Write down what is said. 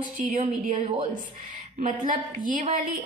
Posterior medial walls. मतलब ये वाली।